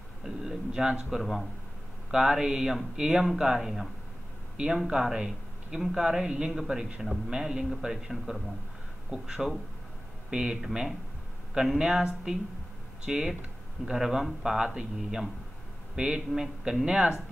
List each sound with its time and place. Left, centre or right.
0.2 s speech: centre
4.8 s speech: centre